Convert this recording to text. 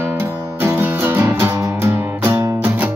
(no speech)